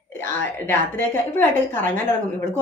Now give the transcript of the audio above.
രാത്രിയൊക്കെ ഇവളായിട്ട് കറങ്ങാൻ ഇറങ്ങും. ഇവൾക്ക്.